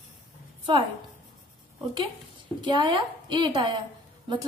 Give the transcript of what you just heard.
5। Okay, क्या आया? 8 आया। मतलब।